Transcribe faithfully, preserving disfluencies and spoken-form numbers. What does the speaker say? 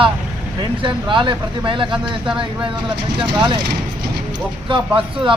Pension రాలే. ప్రతి మహిళకు అందజేస్తానా ఇరవై ఐదు వందల పెన్షన్ రాలే. ఒక్క బస్సు.